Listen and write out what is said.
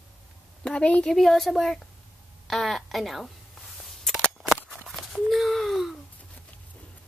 Mommy, can we go somewhere? No. No.